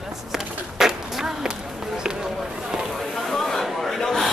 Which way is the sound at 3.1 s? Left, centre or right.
Centre.